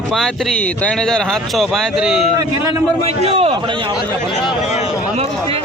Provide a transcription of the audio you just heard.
35, 3735. કેટલા નંબરમાં ગયો?